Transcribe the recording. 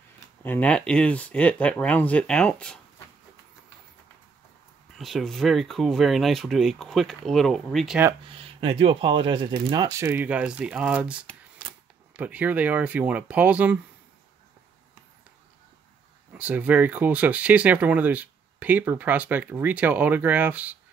And that is it. That rounds it out. So very cool, very nice. We'll do a quick little recap. And I do apologize, I did not show you guys the odds. But here they are if you want to pause them. So very cool. So I was chasing after one of those paper prospect retail autographs.